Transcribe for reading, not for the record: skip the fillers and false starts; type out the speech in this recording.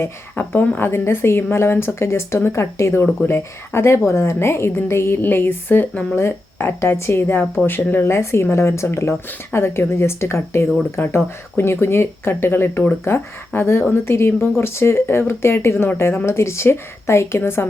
അപ്പം അതിന്റെ seam allowance ഒക്കെ ജസ്റ്റ് ഒന്ന് കട്ട് ചെയ്ത് കൊടുക്കൂലേ, അതേപോലെ തന്നെ ഇതിന്റെ ഈ ലേസ് നമ്മൾ അറ്റാച്ച് ചെയ്ത ആ പോർഷനിലുള്ള സീം അലവൻസ് ഉണ്ടല്ലോ, അതൊക്കെ ഒന്ന് ജസ്റ്റ് കട്ട് ചെയ്ത് കൊടുക്കുക കേട്ടോ. കുഞ്ഞു കുഞ്ഞു കട്ടുകൾ ഇട്ട് കൊടുക്കുക. അത് ഒന്ന് തിരിയുമ്പം കുറച്ച് വൃത്തിയായിട്ടിരുന്നോട്ടെ, നമ്മൾ തിരിച്ച് തയ്ക്കുന്ന സമയത്ത്.